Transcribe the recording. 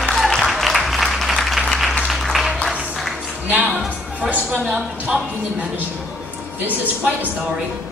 Now, first runner-up, top unit manager. This is quite a story.